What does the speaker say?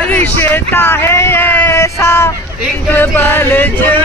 रिश्ता है ऐसा एक पल।